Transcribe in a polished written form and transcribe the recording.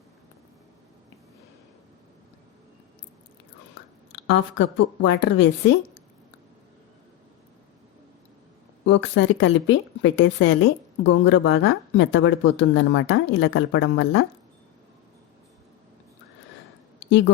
Half cup water వేసి ఒకసారి కలిపి పెట్టేసేయాలి. గోంగూర బాగా మెత్తబడిపోతుందనమాట ఇలా కలపడం వల్ల. ఈ